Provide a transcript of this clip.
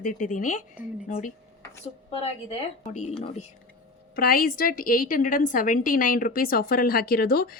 ಇಟ್ಟಿದ್ದೀನಿ ನೋಡಿ, ಸೂಪರ್ ಆಗಿದೆ ನೋಡಿ. ಇಲ್ಲಿ ನೋಡಿ, priced at ₹879 ಆಫರಲ್ಲಿ ಹಾಕಿರೋದು.